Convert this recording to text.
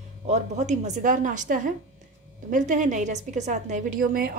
और बहुत ही मज़ेदार नाश्ता है। तो मिलते हैं नई रेसिपी के साथ नए वीडियो में।